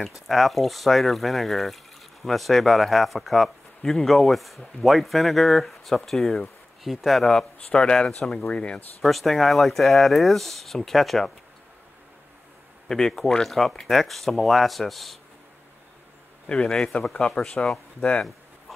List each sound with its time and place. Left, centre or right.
0.0 s speech: centre
7.5 s speech: centre
9.0 s speech: centre
12.8 s speech: centre
16.5 s speech: left